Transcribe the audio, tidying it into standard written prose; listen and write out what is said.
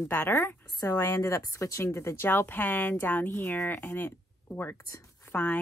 Better. So I ended up switching to the gel pen down here and it worked fine.